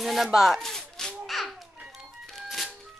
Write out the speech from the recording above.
In a box.